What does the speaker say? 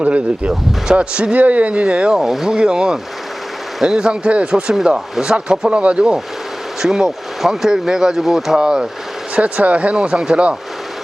들려드릴게요. 자, GDI 엔진이에요. 후기형은 엔진 상태 좋습니다. 싹 덮어놔가지고 지금 뭐 광택 내가지고 다 세차 해놓은 상태라.